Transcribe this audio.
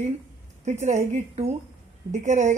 Pitch रहेगी 2, DK रहेगा।